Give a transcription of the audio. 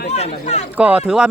ก็ถือว่า